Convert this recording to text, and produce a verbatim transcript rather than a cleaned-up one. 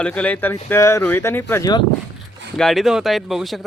चालू केलं आहे. तर इथं रोहित आणि प्रज्वल गाडी धुवत आहेत, बघू शकता.